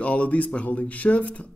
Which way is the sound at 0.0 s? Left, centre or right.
Left.